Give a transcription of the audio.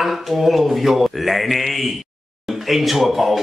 And all of your Lenny into a bowl.